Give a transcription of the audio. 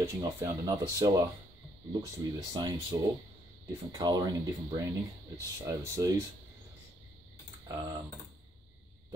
I found another seller. It looks to be the same saw, different colouring and different branding. It's overseas.